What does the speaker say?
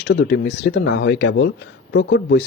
দুটি মিশ্রিত না হয়ে কেবল প্রকট।